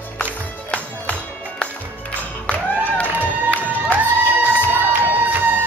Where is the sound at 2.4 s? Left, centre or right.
Left.